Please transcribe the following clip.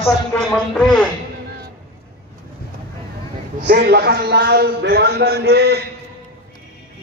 शासन के मंत्री श्री लखनलाल देवांगन जी।